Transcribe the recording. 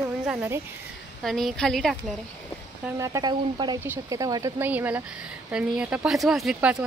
घेऊन जाणार आहे आणि खाली टाकणार आहे, कारण आता काय ऊन पडायची शक्यता वाटत नाही आहे मला. आणि आता 5 वाजलेत, 5.